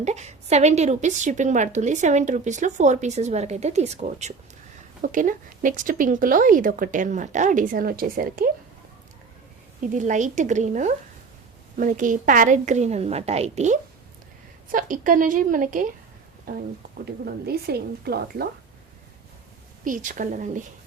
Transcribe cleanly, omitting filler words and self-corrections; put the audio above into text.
అంటే 70 rupees shipping పడుతుంది. 70 రూపీస్లో 4 పీసెస్ వరకు అయితే తీసుకోవచ్చు. ఓకేనా? నెక్స్ట్ పింక్లో ఇది ఒకటి అనమాట. డిజైన్ వచ్చేసరికి ఇది లైట్ గ్రీన్, మనకి ప్యారెట్ గ్రీన్ అనమాట ఇది. సో ఇక్కడ నుంచి మనకి ఇంకొకటి కూడా ఉంది సేమ్ క్లాత్లో, పీచ్ కలర్ అండి.